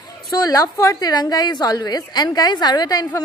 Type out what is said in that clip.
So love for Tiranga is always. And guys, আৰু এটা।